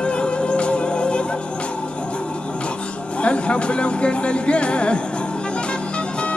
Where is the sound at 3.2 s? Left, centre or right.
Left.